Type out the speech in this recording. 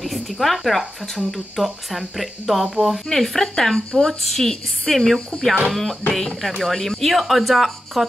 No? Però facciamo tutto sempre dopo. Nel frattempo ci semi occupiamo dei ravioli. Io ho già cotto